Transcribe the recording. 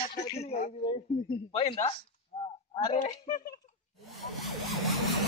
పోయిందా? అరే.